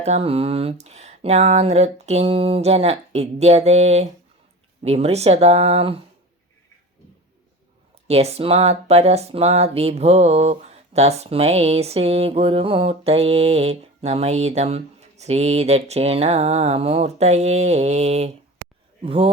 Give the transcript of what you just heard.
നാനൃത്കിഞ്ചന വിദ്യത്തെ വിമൃശതാം. യസ്മാത് പരസ്മാത് വിഭോ തസ്മൈ ശ്രീഗുരുമൂർത്തയേ നമ ഇദം ശ്രീദക്ഷിണാമൂർത്തയേ.